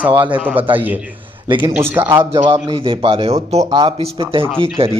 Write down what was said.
सवाल है तो बताइए, लेकिन उसका आप जवाब नहीं दे पा रहे हो, तो आप इस पे तहकीक करिए।